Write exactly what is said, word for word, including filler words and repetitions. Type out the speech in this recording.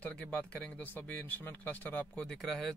की बात करेंगे दोस्तों, अभी इंस्ट्रूमेंट क्लस्टर आपको दिख रहा है।